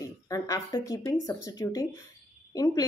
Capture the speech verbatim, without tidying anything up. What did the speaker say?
And after keeping substituting in place.